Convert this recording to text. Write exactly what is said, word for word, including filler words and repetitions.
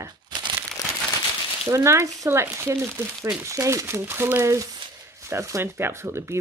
So a nice selection of different shapes and colours. That's going to be absolutely beautiful.